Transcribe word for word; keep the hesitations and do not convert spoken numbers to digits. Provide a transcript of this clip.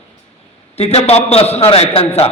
तिथे बाप बसणार आहे त्यांचा.